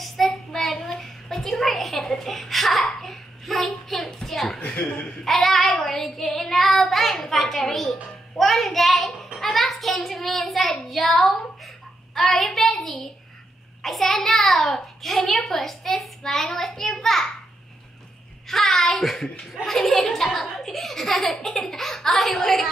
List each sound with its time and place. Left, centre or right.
0.2 s child singing: centre
0.7 s a sound: centre
4.6 s a woman's voice: left
5.2 s a child's voice: centre
18.5 s a child's voice: centre